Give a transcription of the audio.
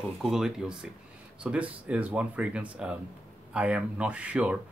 Google it, you'll see. So this is one fragrance. I am not sure.